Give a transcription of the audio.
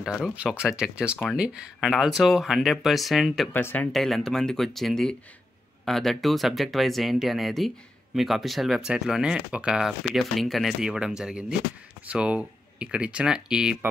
ఉంటారు. సో ఒకసారి చెక్ చేసుకోండి. And also 100% percentile ఎంతమందికి వచ్చింది, that subject wise ఏంటి అనేది మీకు అఫీషియల్ వెబ్సైట్లోనే ఒక PDF link అనేది ఇవ్వడం జరిగింది. సో ఇక్కడ ఇచ్చిన ఈ